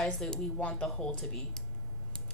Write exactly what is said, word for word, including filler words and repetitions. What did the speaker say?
That we want the hole to be.